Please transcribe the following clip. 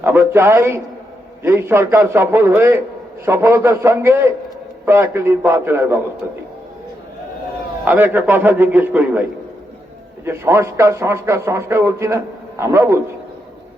আমরা চাই যে এই সরকার সফল হয়ে সফলতার সঙ্গে একটা নির্বাচনের ব্যবস্থা দিক। আমি একটা কথা জিজ্ঞেস করি ভাই, যে সংস্কার সংস্কার সংস্কার বলছি না, আমরা বলছি।